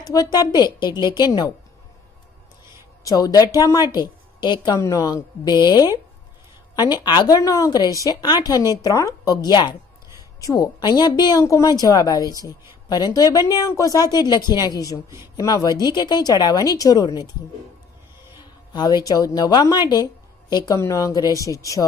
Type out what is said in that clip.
વત્તા 2 એટલે કે 9. 14 અઠ્ઠા માટે એકમનો અંક 2 અને આગળનો અંક રહેશે 8 અને 3 11. જુઓ, અહીંયા બે અંકોમાં જવાબ આવે છે, પરંતુ એ બંને અંકો સાથે જ લખી નાખીશું. એમાં વધી કે કંઈ ચડાવવાની જરૂર નથી. હવે 14 નવા માટે એકમનો અંક રહેશે 6.